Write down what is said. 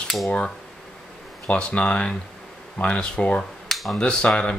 4, plus 9, minus 4. On this side, I'm